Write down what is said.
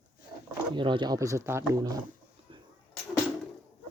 นี่เราจะเอาไปสตาร์ทดูนะครับ